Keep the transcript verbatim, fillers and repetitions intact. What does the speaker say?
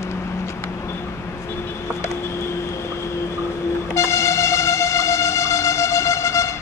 (no speech)